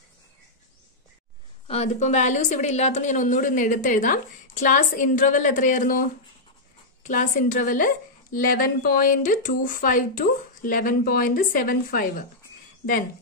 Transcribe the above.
അതിപ്പം വാല്യൂസ് ഇവിടെ ഇല്ലാത്തതുകൊണ്ട് ഞാൻ ഒന്നുകൂടി ഒന്ന് എടുത്തെഴുതാം. ക്ലാസ് ഇന്റർവെൽ എത്രയായിരുന്നു? Class interval 11.25 to 11.75. Then